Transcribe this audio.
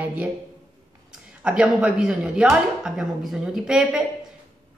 Medie. Abbiamo poi bisogno di olio, abbiamo bisogno di pepe.